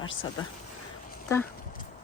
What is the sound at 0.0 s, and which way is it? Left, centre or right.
Speech, left.